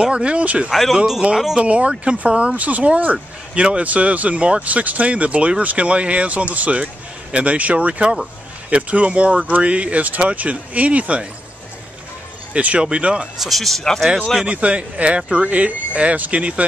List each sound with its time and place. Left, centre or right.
0.0 s speech: right
0.7 s speech: centre
0.9 s a man's voice: centre
1.6 s speech: right
12.5 s speech: right
13.4 s speech: centre
14.4 s speech: right